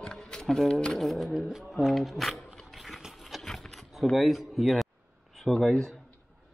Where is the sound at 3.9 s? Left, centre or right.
Centre.